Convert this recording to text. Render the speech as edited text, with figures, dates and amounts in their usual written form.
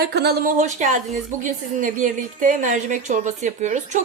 Kanalıma hoş geldiniz. Bugün sizinle birlikte mercimek çorbası yapıyoruz. Çok